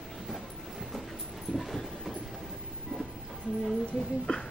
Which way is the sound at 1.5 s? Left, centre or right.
Centre.